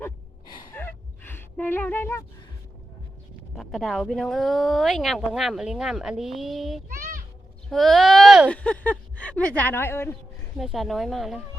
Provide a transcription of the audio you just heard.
ได้แล้วได้แล้ว ผักกระเดาพี่น้องเอ้ยงามก็งามอะไรงามอะไร เฮ้อ แม่จ๋าน้อยเอิญ แม่สาน้อยมาแล้ว